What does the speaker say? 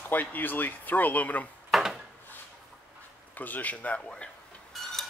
Quite easily through aluminum, positioned that way.